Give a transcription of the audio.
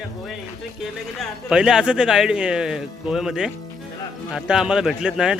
पहिले असं ते गाईड गोव्यामध्ये, आता आम्हाला भेटलेत नाही.